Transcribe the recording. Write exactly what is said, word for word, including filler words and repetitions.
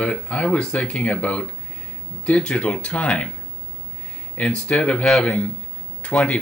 But I was thinking about digital time. Instead of having twenty.